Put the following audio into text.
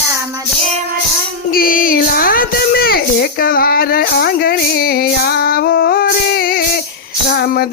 રામદેવ રંગીલા, તમે એક વાર આંગણે આવો રે રામ.